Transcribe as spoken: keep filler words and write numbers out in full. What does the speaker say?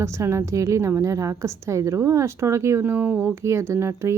ಹಾಕ್ಸೋಣ ಅಂತ ಹೇಳಿ ನಮ್ಮ ಮನೆಯವ್ರು ಹಾಕಿಸ್ತಾಯಿದ್ರು. ಅಷ್ಟರೊಳಗೆ ಇವನು ಹೋಗಿ ಅದನ್ನು ಟ್ರೀ.